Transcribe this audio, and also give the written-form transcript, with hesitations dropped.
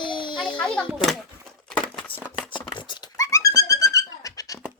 아니, 가위 갖고 올게.